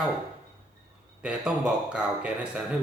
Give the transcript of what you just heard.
แต่ต้องบอกกล่าวแก่นายแสนให้